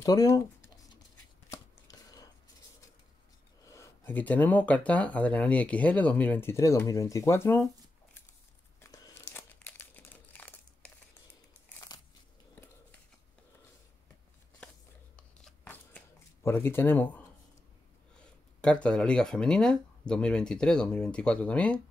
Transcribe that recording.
Aquí tenemos carta Adrenalyn XL 2023-2024. Por aquí tenemos carta de la Liga Femenina 2023-2024 también.